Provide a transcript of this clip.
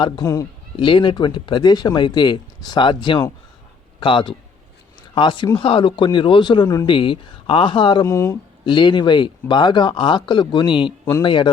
మార్గం లేనటువంటి ప్రదేశమైతే సాధ్యం కాదు. ఆ సింహాలు కొన్ని రోజుల నుండి ఆహారము లేనివై బాగా ఆకలి గొని ఉన్న.